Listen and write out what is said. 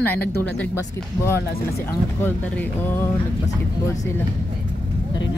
Na nagdula diri basketball, sila si Uncle diri oh, nagbasketball sila. Diri.